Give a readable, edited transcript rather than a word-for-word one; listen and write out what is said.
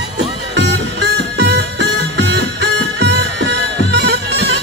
(no speech)